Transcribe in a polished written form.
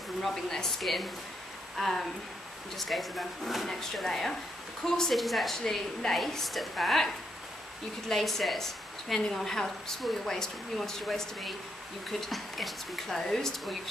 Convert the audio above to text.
From rubbing their skin, and just gave them an extra layer. The corset is actually laced at the back. You could lace it depending on how small your waist you wanted your waist to be. You could get it to be closed, or you could